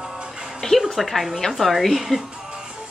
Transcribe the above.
He looks like Kai to me, I'm sorry.